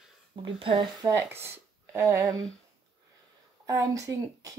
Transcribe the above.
Would be perfect. I think.